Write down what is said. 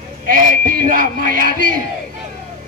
Edi Rahmayadi.